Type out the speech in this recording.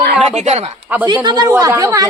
નક્કી કરવા. આ બધા શી ખબર વાંધો.